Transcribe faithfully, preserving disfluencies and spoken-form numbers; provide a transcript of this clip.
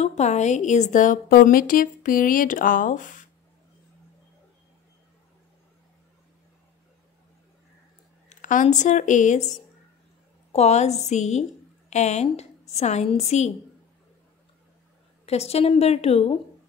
two pi is the primitive period of. Answer is cos z and sin z. Question number two.